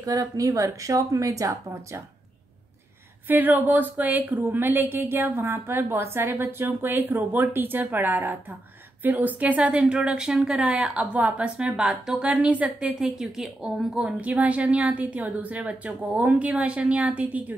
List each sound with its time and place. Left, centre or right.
0.0 s speech: right
3.3 s a woman's voice: right